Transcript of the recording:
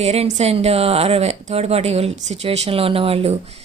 Parents and third party సిచ్యువేషన్లో ఉన్న వాళ్ళు.